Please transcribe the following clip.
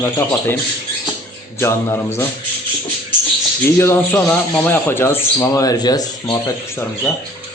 Kapatayım canlarımızı. Videodan sonra mama yapacağız. Mama vereceğiz muhabbet kuşlarımıza.